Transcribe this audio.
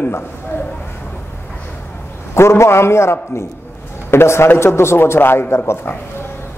না, করব আমি আর আপনি। এটা 1450 বছর আগেকার কথা।